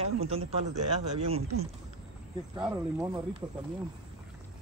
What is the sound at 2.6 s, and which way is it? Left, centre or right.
Speech, centre.